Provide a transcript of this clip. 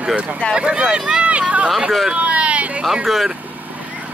Good. No, we're good. I'm good. I'm good.